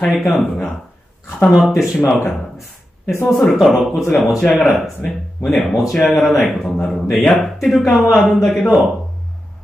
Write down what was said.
体幹部が固まってしまうからなんです。で、そうすると肋骨が持ち上がらないですね。胸が持ち上がらないことになるので、やってる感はあるんだけど、